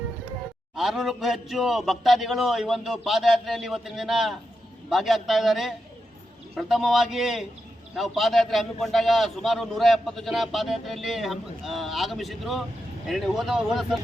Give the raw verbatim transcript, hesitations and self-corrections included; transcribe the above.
ಆರುನೂರಕ್ಕೂ ಹೆಚ್ಚು ಭಕ್ತಾದಿಗಳು ಈ ಒಂದು ಪಾದಯಾತ್ರೆಯಲ್ಲಿ ಇವತ್ತಿನ ದಿನ ಭಾಗಿಯಾಗ್ತಾ ಇದ್ದಾರೆ. ಪ್ರಥಮವಾಗಿ ನಾವು ಪಾದಯಾತ್ರೆ ಹಮ್ಮಿಕೊಂಡಾಗ ಸುಮಾರು ನೂರ ಎಪ್ಪತ್ತು ಜನ ಪಾದಯಾತ್ರೆಯಲ್ಲಿ ಹಮ್ ಆ, ಆಗಮಿಸಿದ್ರು. ಎರಡನೇ ಹೋದ ಹೋದ ಸಲ.